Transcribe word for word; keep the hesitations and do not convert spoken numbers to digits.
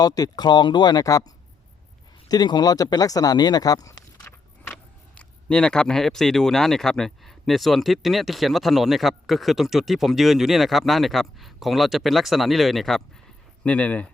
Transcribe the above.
เราติดคลองด้วยนะครับ ที่ดินของเราจะเป็นลักษณะนี้นะครับ นี่นะครับให้ FC ดูนะนี่ครับในในส่วนที่ที่เนี้ยที่เขียนว่าถนนเนี่ยครับก็คือตรงจุดที่ผมยืนอยู่นี่นะครับนะเนี่ยครับของเราจะเป็นลักษณะนี้เลยเนี่ยครับ นี่นี่นี่